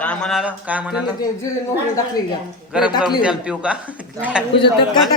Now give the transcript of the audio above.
काय म्हणाला, काय म्हणाला? ते जिरे मोहरी टाकली का? गरम गरम तेल पिऊ का? तुझ्या त्यात काय?